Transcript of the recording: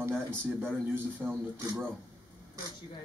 On that and see it better and use the film to grow. Coach, you guys.